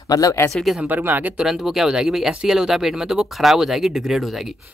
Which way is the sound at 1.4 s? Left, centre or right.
Centre.